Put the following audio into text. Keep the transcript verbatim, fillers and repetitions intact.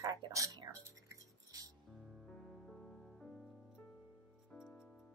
Pack it on here.